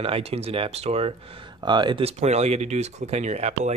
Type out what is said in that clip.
On iTunes and App Store. At this point, all you got to do is click on your Apple